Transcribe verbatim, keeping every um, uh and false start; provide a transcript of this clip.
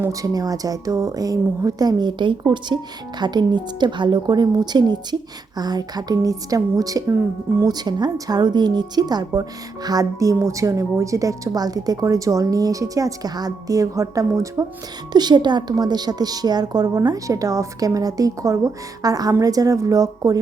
মুছে নেওয়া যায়। তো এই মুহূর্তে আমি এটাই করছি, খাটের নিচটা ভালো করে মুছে নিচ্ছি। আর খাটের নিচটা মুছে মুছে না, ঝাড়ু দিয়ে নিচ্ছি, তারপর হাত দিয়ে মুছেও নেবো। ওই যে দেখছো বালতিতে করে জল নিয়ে এসেছি, আজকে হাত দিয়ে ঘরটা মুছবো। তো সেটা আর তোমাদের সাথে শেয়ার করব না, সেটা অফ ক্যামেরাতেই করব। আর আমরা যারা ভ্লগ করি।